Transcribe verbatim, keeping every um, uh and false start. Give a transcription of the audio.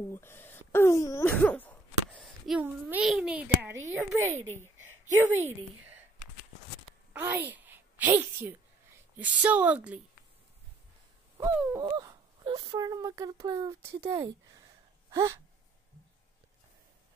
You meanie, Daddy. You meanie. You meanie. I hate you. You're so ugly. Oh, whose friend am I gonna play with today? Huh?